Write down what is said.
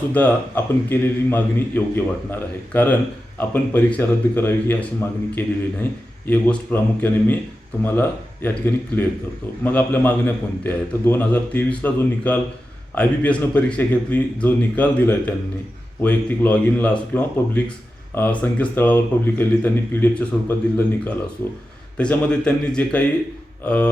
सुद्धा आपण केलेली मागणी योग्य वाटणार आहे, कारण आपण परीक्षा रद्द करावी ही अशी मागणी केलेली नाही. ही गोष्ट प्रामुख्याने मी तुम्हाला या ठिकाणी क्लिअर करतो. मग आपल्या मागण्या कोणत्या आहेत? तर 2023ला जो निकाल IBPSनं परीक्षा घेतली, जो निकाल दिला आहे त्यांनी वैयक्तिक लॉग इनला असो किंवा पब्लिक संकेतस्थळावर पब्लिकली त्यांनी PDFच्या स्वरूपात दिलेला निकाल असो, त्याच्यामध्ये त्यांनी जे काही